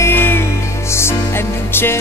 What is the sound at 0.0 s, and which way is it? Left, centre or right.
Music, left.